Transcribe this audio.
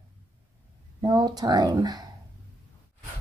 No time.